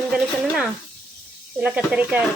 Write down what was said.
சொன்னேன்னா இதில் கத்திரிக்காய்.